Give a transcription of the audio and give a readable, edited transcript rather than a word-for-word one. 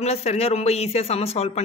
Formulas தெரிஞ்சால் ரொம்ப ஈஸியாக சம்ம சால்வ் பண்ண.